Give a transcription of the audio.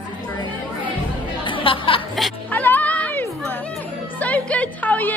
Hello! So good, how are you?